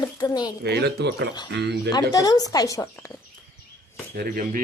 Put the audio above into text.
എടുക്കുന്നതായിരിക്കും. വെയിലത്ത് വെക്കണം. അടുത്തതും സ്കൈ ഷോട്ടാണ്. ഒരു ഗംഭീര.